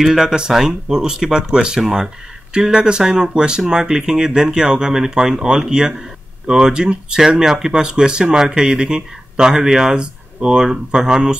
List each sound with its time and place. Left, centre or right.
0.0 s speech: centre